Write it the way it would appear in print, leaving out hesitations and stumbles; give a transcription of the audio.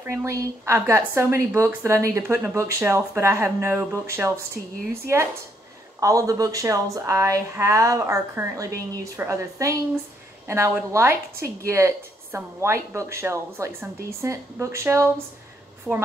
Friendly. I've got so many books that I need to put in a bookshelf, but I have no bookshelves to use yet. All of the bookshelves I have are currently being used for other things, and I would like to get some white bookshelves, like some decent bookshelves for